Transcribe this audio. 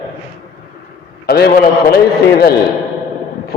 அதே போல கொலை செய்தல்.